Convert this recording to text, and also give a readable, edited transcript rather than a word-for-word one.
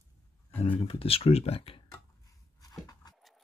And we can put the screws back.